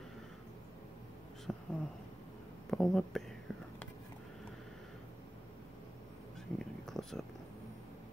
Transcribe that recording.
So, polar bear. So you can get a close up.